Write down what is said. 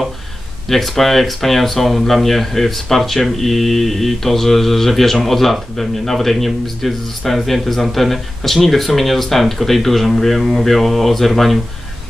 Jak wspaniałym są dla mnie wsparciem i to, że wierzą od lat we mnie. Nawet jak nie zostałem zdjęty z anteny, znaczy nigdy w sumie nie zostałem, tylko tej duże, mówię o zerwaniu.